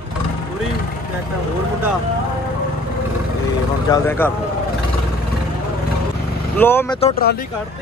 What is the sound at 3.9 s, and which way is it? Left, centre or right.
Speech, centre.